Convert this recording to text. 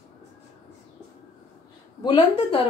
Buland.